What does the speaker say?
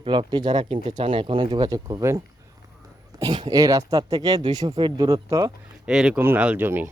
প্লটটি যারা কিনতে চান এখনও যোগাযোগ করবেন। এই রাস্তার থেকে 200 ফিট দূরত্ব, এরকম নাল জমি।